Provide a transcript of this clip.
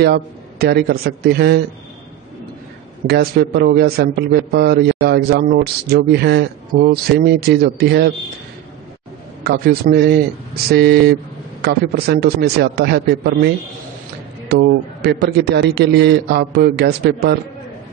आप तैयारी कर सकते हैं। गैस पेपर हो गया, सैम्पल पेपर या एग्ज़ाम नोट्स जो भी हैं वो सेम ही चीज़ होती है। काफ़ी उसमें से काफ़ी परसेंट उसमें से आता है पेपर में। तो पेपर की तैयारी के लिए आप गैस पेपर।